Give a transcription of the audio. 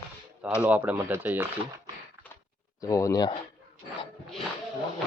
તો હાલો આપણે મઢે જઈએ છીએ. જો ત્યાં.